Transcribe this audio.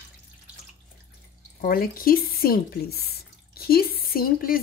Olha que simples, que simples.